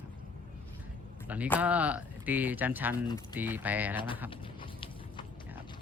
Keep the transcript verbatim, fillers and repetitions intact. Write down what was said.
ตอนนี้ก็ตีจันชันตีแปรแล้วนะครับ ครับ